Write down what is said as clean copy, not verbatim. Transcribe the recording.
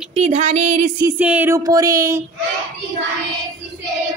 একটি ধানের শীষের উপরে।